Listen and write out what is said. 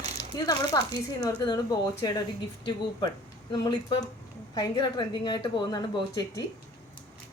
ഇത് നമ്മൾ പർച്ചേസ് ചെയ്യുന്നവർക്ക് നമ്മൾ ബോച്ചയുടെ ഒരു ഗിഫ്റ്റ് കൂപ്പൺ, നമ്മളിപ്പം ഭയങ്കര ട്രെൻഡിങ് ആയിട്ട് പോകുന്നതാണ് ബോച്ചെറ്റി.